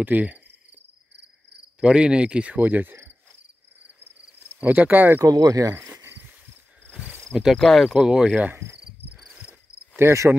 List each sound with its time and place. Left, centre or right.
0.0 s cricket: right
1.8 s cricket: centre
2.5 s cricket: right
4.4 s cricket: right
5.2 s speech: right
5.9 s a sound: right
6.1 s a sound: right
7.5 s speech: centre
7.9 s cricket: centre
9.9 s cricket: right